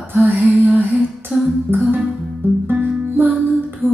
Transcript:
아파해야 했던 것만으로.